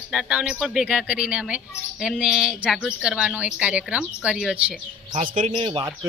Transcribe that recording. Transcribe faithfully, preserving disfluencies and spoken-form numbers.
મતદાતાઓને પણ ભેગા કરીને અમે એમને જાગૃત કરવાનો એક કાર્યક્રમ કર્યો છે. ખાસ કરીને વાત.